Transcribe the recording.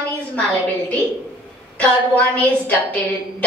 One is malleability, third one is ductility.